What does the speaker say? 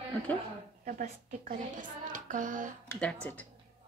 Okay. The bus sticker, the bus sticker. That's it.